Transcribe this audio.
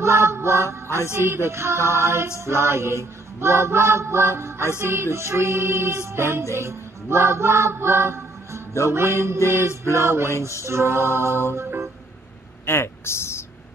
Wah, wah, I see the kites flying. Wah, wah, wah, I see the trees bending. Wah, wah, wah, the wind is blowing strong. X.